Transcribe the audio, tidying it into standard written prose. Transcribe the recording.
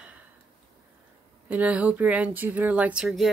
And I hope your Aunt Jupiter likes her gift.